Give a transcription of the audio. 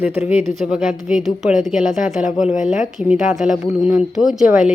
तर वेदूचं बघा, वेदू पळत गेला दादाला बोलवायला की मी दादाला बोलवून आणतो जेवायला.